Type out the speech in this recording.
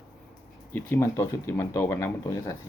Iddhimanto jutimanto, vaṇṇavanto yasassino.